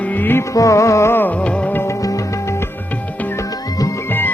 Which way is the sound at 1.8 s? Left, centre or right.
Left.